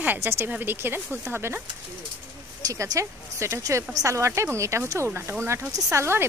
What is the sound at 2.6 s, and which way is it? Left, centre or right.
Speech, right.